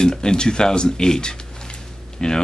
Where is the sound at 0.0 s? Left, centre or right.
Left.